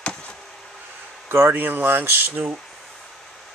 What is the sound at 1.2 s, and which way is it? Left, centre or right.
Speech, right.